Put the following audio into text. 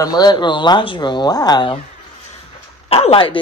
A mud room, laundry room. Wow. I like this.